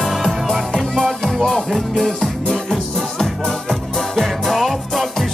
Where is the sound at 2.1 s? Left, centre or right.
Centre.